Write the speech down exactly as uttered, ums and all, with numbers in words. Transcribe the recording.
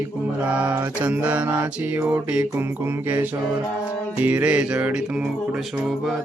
कुमरा, चंदनाची ओटी कुमकुम केशोरा, हिरे जडित मुकुट शोभत.